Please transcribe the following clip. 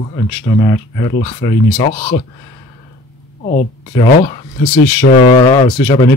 Entstehen dann herrlich feine Sachen. Und ja, es ist eben nicht